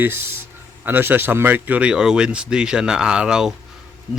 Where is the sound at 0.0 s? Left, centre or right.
Right.